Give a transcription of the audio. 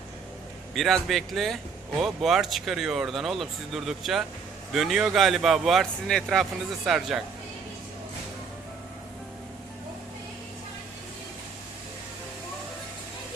Biraz bekle. O buhar çıkarıyor oradan oğlum siz durdukça. Dönüyor galiba, buhar sizin etrafınızı saracak.